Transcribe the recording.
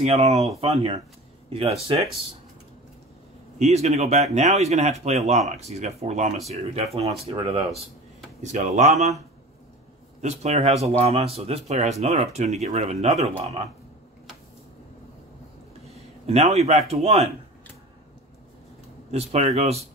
Out on all the fun here. He's got a 6. He's going to go back. Now he's going to have to play a llama because he's got 4 llamas here. He definitely wants to get rid of those. He's got a llama. This player has a llama, so this player has another opportunity to get rid of another llama. And now we're back to 1. This player goes